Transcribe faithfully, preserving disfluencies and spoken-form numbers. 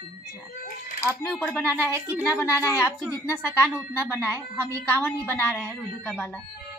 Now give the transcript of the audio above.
तीन, चार। अपने ऊपर बनाना है, कितना बनाना है, आपके जितना सकान हो उतना बनाए। हम इक्यावन ही बना रहे हैं रुद्र का माला।